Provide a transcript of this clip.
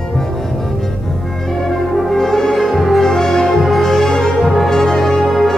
(no speech)